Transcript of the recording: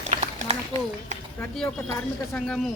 మనకు ప్రతి ఒక్క కార్మిక సంఘము.